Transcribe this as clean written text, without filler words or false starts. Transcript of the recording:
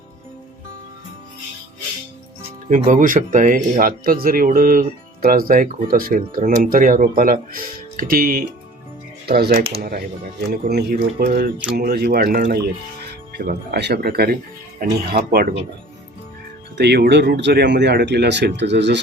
तुम्ही बघू शकताय, हे आत्ताच जर एवढं त्रासदायक होत असेल तर नंतर या रोपाला किती त्रासदायक होणार आहे बघा, जेणेकरून ही रोपं जी मुळं जी वाढणार नाही आहेत. हे बघा अशा प्रकारे. आणि हा पॉट बघा, आता एवढं रूट जर यामध्ये अडकलेलं असेल तर जसं